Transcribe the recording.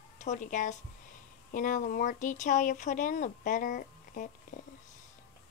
Told you guys, you know, the more detail you put in, the better it is.